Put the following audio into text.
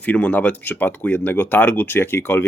filmu, nawet w przypadku jednego targu czy jakiejkolwiek.